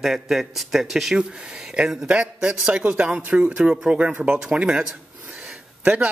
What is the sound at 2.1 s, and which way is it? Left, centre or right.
Speech, right.